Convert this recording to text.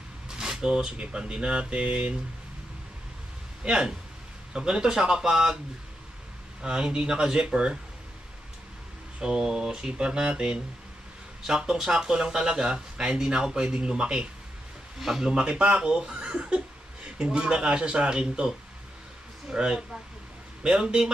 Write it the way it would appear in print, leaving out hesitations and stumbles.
Ito, sikipan din natin. Ayan. So, ganito siya kapag hindi naka-zipper. So, zipper natin. Saktong-sakto lang talaga, kaya hindi na ako pwedeng lumaki. Pag lumaki pa ako, hindi na kasya sa akin to. Alright. Meron din.